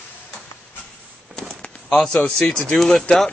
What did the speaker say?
Also, seats do lift up.